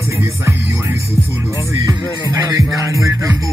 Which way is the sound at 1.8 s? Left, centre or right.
Right.